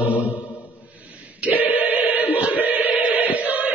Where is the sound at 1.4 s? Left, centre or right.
Right.